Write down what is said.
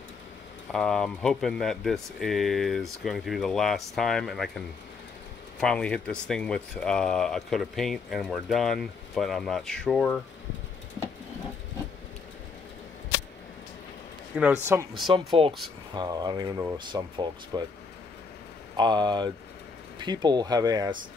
I'm hoping that this is going to be the last time and I can finally hit this thing with a coat of paint and we're done, but I'm not sure. You know, some folks, oh, I don't even know if some folks, but people have asked,